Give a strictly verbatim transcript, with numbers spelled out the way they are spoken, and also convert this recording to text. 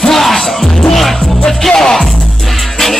Five, one, let's go!